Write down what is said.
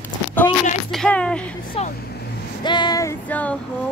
Hey guys, Okay. There's a